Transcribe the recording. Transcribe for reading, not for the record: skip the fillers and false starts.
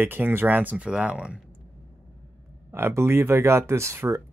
A king's ransom for that one. I believe I got this for